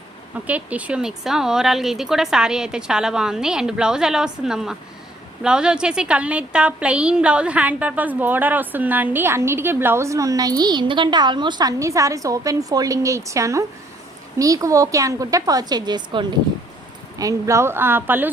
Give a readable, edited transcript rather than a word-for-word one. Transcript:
Okay, tissue mix. ఓవరాల్గా ఇది కూడా శారీ అయితే చాలా బాగుంది. అండ్ బ్లౌజ్ ఎలా వస్తుందమ్మా? బ్లౌజ్ వచ్చేసి కల్నేత plain blouse, hand purpose border వస్తుందండి. అన్నిటికీ బ్లౌజులు ఉన్నాయి, ఎందుకంటే ఆల్మోస్ట్ అన్ని శారీస్ ఓపెన్ ఫోల్డింగే ఇచ్చాను. మీకు ఓకే అనుకుంటే పర్చేజ్ చేసుకోండి. అండ్ పళ్ళు.